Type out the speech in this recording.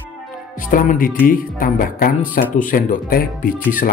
Setelah mendidih, tambahkan 1 sendok teh biji selada.